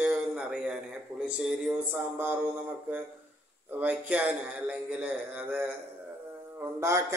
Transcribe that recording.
എന്നറിയാൻ, പുളിശ്ശേരിയോ സാമ്പാറോ നമുക്ക് വയ്ക്കാൻ അല്ലെങ്കിൽ അത് ഉണ്ടാക്കാൻ.